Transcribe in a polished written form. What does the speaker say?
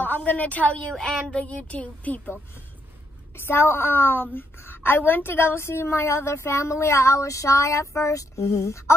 I'm gonna tell you and the YouTube people. So, I went to go see my other family. I was shy at first.